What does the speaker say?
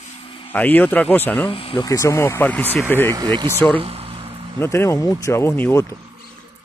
Ahí otra cosa, ¿no? Los que somos partícipes de Xorg no tenemos mucho a voz ni voto.